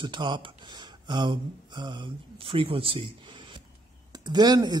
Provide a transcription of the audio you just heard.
The top frequency. Then it